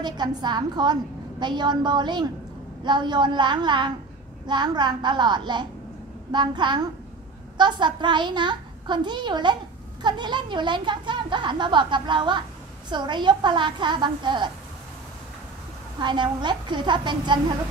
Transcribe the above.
ด้วยกัน3 คน ไปโยนโบลิ่ง เราโยนล้างรางล้างรางตลอดเลย บางครั้ง ก็ strike นะ คนที่เล่นอยู่เลนข้างๆ ก็หันมาบอกกับเราว่า สุริยุปราคาบังเกิด ภายในวงเล็บคือถ้าเป็นจันทรุ